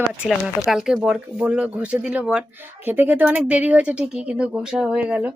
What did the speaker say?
পারছিলাম না, তো কালকে বর বললো, ঘষে দিল বর। খেতে খেতে অনেক দেরি হয়েছে ঠিকই, কিন্তু ঘষা হয়ে গেল।